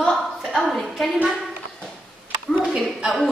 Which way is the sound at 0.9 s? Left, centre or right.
Centre.